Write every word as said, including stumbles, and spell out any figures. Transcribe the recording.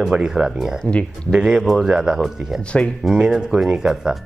बड़ी खराबियां हैं। जी। डिले बहुत ज़्यादा होती है। सही। मेहनत कोई नहीं करता।